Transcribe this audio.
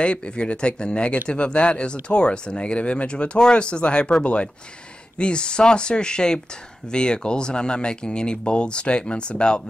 If you're to take the negative of that, is a torus. The negative image of a torus is the hyperboloid. These saucer-shaped vehicles, and I'm not making any bold statements about